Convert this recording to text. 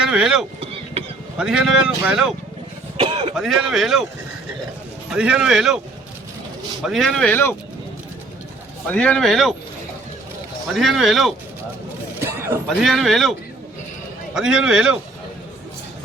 15,000, 15,000 రూపాయలు, 15,000, 15,000, 15,000, 15,000, 15,000, 15,000, 15,000.